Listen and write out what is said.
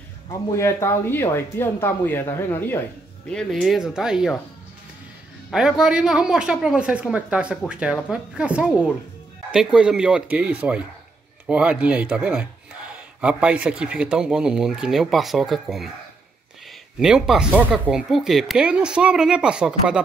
A mulher tá ali, ó. E onde tá a mulher, tá vendo ali, ó? Beleza, tá aí, ó. Aí agora nós vamos mostrar pra vocês como é que tá essa costela, pra ficar só o ouro. Tem coisa melhor do que isso, ó. Forradinha aí, tá vendo? Rapaz, isso aqui fica tão bom no mundo que nem o Paçoca come. Nem o Paçoca come. Por quê? Porque não sobra, né, Paçoca, pra dar.